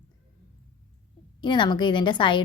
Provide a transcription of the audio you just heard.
ഇനി നമുക്ക് ഇതിന്റെ സൈഡ്